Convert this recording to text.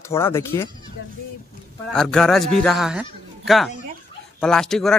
थोड़ा देखिए, और गरज भी रहा है का प्लास्टिक वगैरह।